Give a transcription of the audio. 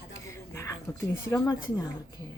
야, 어떻게 시간 맞추냐 그렇게.